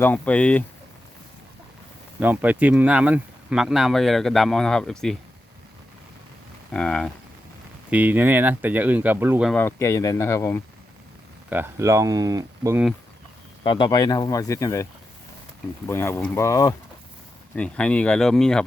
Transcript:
ลองไปจิ้มน้ำมันหมักน้ำไว้แล้วก็ดำเอานะครับ FC ที่แน่ๆนะแต่อย่างอื่นก็บ่รู้กันว่าแก้ยังไงนะครับผม ก็ลองเบิ่ง ตอนต่อไปนะครับผมว่าสิเฮ็ดจังได นี่เบิ่งครับผมบ่ นี่ให้นี่ก็เริ่มมีครับ